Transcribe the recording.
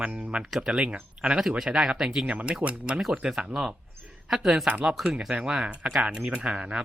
มันเกือบจะเร่งอ่ะอันนั้นก็ถือว่าใช้ได้ครับแต่จริงๆเนี่ยมันไม่ควรเกิน3รอบ ถ้าเกิน3รอบครึ่งเนี่ยแสดงว่าอากาศมีปัญหานะครับ